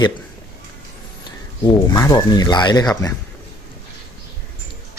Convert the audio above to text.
ฮ็ด โอ้มารอบนี้หลายเลยครับเนี่ย